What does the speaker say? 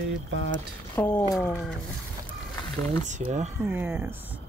Bad Oh, dents here. Yes.